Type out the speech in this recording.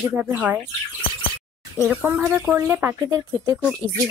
ভাবে হয়। এরকমভাবে করলে পাখিদের খেতে খুব ইজি।